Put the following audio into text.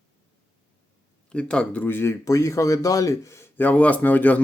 І так, друзі, поїхали далі. Я, власне, одягнув.